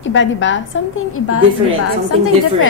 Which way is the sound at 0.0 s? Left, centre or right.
Left.